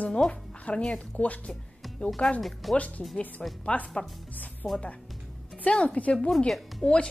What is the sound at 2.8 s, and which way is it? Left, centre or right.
Speech, left.